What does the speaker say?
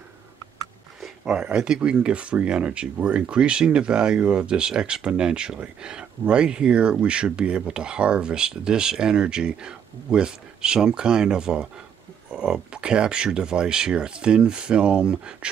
All right, I think we can get free energy. We're increasing the value of this exponentially. Right here, we should be able to harvest this energy with some kind of a capture device here, thin film.